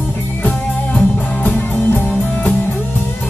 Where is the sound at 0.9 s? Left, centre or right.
Left.